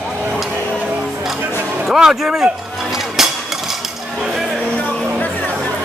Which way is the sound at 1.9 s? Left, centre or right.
Centre.